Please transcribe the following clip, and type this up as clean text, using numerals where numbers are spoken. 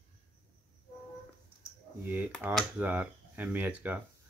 ये 8000 mAh का।